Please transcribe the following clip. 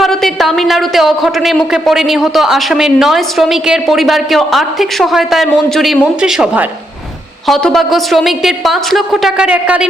ভারতের তামিলনাড়ুতে অঘটনের মুখে পড়ে নিহত আসামের 9 শ্রমিকের পরিবারকেও আর্থিক সহায়তায় মঞ্জুরি মন্ত্রিসভার। হতভাগ্য শ্রমিকদের 5 লক্ষ টাকার এককালীন।